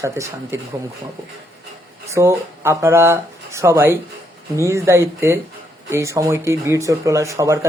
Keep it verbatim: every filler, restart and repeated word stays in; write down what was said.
সাথে শান্তির ঘুম ঘুমাবো। সো আপনারা সবাই নিজ দায়িত্বে এই সময়টি বীর চট্টলার সবার কাছে।